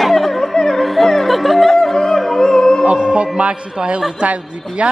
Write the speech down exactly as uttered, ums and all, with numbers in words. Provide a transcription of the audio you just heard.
Oh god, maakt zit al heel de tijd op die piano.